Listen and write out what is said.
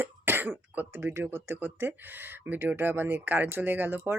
করতে ভিডিও করতে করতে ভিডিওটা মানে কারেন্ট চলে গেল পর।